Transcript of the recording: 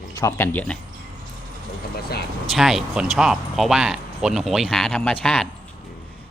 ชอบกันเยอะนะ ของธรรมชาติ ใช่คนชอบ เพราะว่าคนโหยหาธรรมชาติ